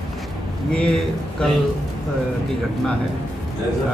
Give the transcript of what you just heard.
ये कल की घटना है।